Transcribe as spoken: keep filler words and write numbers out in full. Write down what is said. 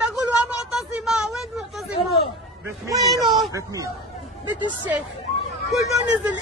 أقول معتصمة، وين معتصمة؟ بيت مين؟ وينه؟ بيت مين؟ بيت الشيخ كله نزل.